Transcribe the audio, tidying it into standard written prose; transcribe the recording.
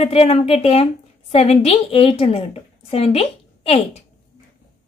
എത്രയാണ് നമുക്ക് കിട്ടിയേ? 78 എന്ന് കിട്ടും. 78.